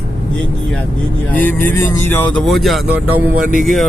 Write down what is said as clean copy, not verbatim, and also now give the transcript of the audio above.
မြေညီတာမြေညီတာ မြေပြင်ညီတော်သဘောကျတော့တောင်ပေါ်မှာနေခဲ့။